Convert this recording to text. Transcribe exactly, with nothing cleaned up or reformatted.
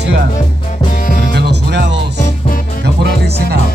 Frente a los jurados, Caporal Senado.